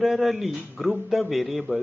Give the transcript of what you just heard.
Temporarily group the variables.